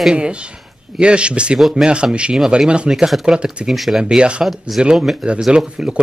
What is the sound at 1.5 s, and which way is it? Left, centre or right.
Speech, centre.